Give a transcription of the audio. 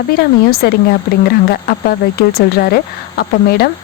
அபிராமியும் சரிங்க அப்படிங்கிறாங்க. அப்போ வக்கீல் சொல்கிறாரு, அப்போ மேடம்